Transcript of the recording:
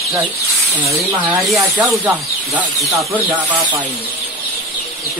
5 hari aja udah nggak ditabur nggak apa-apa ini.